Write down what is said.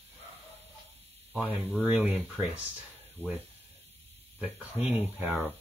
I am really impressed with the cleaning power of